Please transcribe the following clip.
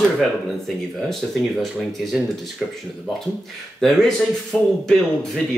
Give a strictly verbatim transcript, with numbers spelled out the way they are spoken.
Are available in Thingiverse. The Thingiverse link is in the description at the bottom. There is a full build video.